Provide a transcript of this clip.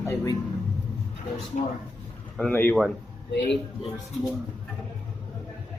Ay, wait. There's more. Ano naiwan? Wait, there's more.